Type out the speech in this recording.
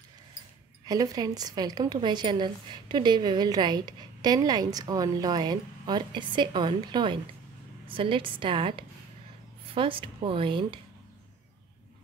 Hello friends, welcome to my channel. Today we will write 10 lines on lion or essay on lion. So let's start. First point.